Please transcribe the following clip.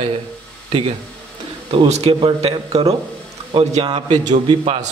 है, ठीक है। तो उसके पर टैप करो और यहाँ पे जो भी पासवर्ड।